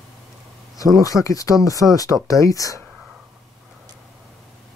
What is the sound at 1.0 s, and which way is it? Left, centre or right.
Speech, left.